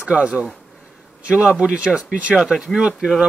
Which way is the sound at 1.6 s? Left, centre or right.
Right.